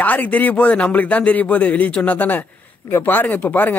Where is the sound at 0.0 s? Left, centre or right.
Left.